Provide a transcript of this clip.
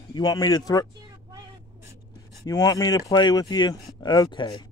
You want me to throw? You want me to play with you? Okay.